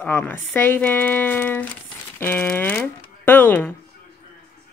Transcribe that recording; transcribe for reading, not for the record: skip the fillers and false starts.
All my savings, and boom.